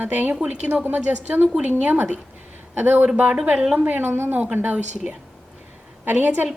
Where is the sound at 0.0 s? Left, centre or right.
Right.